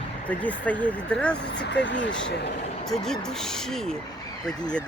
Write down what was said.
Тоді стає відразу цікавіше, тоді душі подія.